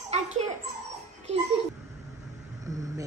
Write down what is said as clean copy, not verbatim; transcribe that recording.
I can't. Can you